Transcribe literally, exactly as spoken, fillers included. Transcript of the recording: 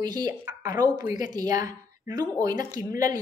Hi a ropui ka ti a, lungawina kim lal.